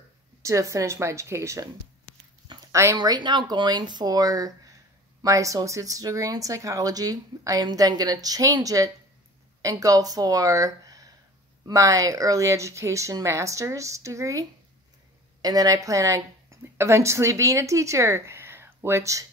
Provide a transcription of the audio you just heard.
to finish my education. I am right now going for my associate's degree in psychology. I am then going to change it and go for my early education master's degree. And then I plan on eventually being a teacher, which